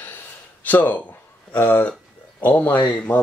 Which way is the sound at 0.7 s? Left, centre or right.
Left.